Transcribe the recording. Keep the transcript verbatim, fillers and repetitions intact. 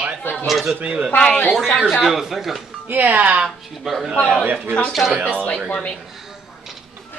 Wife won't pose with me, but forty years ago, think of. Yeah. She's about ready. Oh, yeah, we have to hear this story all Look this way for over again. me.